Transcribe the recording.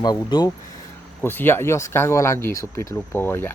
Budu. Kusiak yo sekaro lagi Supi terlupo royak.